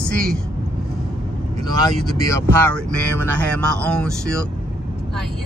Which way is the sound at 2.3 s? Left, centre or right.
Centre.